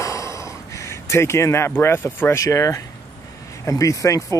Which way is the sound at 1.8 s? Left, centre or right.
Left.